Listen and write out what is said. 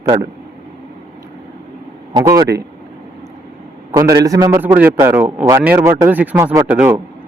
చెప్పాడు. ఇంకొకటి, కొందరు ఎల్సీ మెంబర్స్ కూడా చెప్పారు, 1 ఇయర్ పట్టదు, 6 మంత్స్ పట్టదు.